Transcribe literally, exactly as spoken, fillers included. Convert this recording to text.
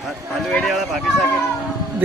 आलू एड़ी वाला भाभी सा के।